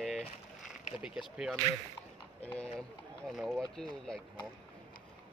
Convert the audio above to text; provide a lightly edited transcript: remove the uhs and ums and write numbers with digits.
The biggest pyramid. I don't know what do you like more.